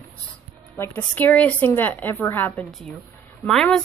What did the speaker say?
Like the scariest thing that ever happened to you. Mine was